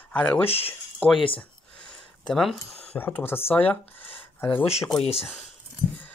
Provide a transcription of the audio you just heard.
على الوش كويسة. تمام، بيحطوا بطاطسايه على الوش كويسة.